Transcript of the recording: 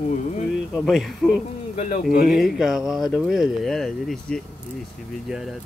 Uy, kamay mo. Ang galaw-galaw. Eh, kakaano mo yan. Ayan, bilis, bilis, video natin.